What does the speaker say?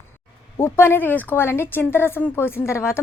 ఉప్పు అనేది వేసుకోవాలండి. చింతరసం పోసిన తర్వాత.